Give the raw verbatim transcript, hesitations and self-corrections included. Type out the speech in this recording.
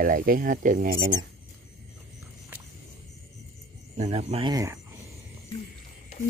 Lại cái hết trơn nha cả nhà. Nên ốp máy này.